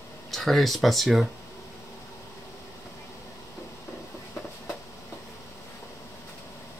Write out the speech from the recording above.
Très spacieux.